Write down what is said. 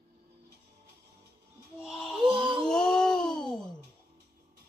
Whoa!